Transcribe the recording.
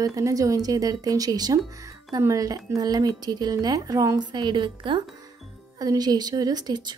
തന്നെ ജോയിൻ ചെയ്തെടുത്തതിന് ശേഷം നമ്മളുടെ നല്ല മെറ്റീരിയലിന്റെ റോങ് സൈഡ് വെക്കുക. അതിനുശേഷം ഒരു സ്റ്റിച്ച്.